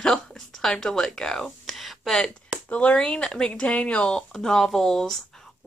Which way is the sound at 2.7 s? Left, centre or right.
Left.